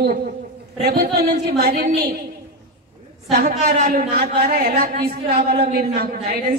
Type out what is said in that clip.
ప్రభుత్వం నుంచి మరిన్ని సహకారాలు నా ద్వారా ఎలా తీసుకురావాలో మీరు నాకు గైడెన్స్.